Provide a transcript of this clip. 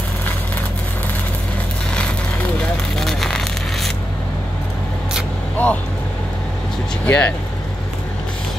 Ooh, that's nice. Oh, that's what you get.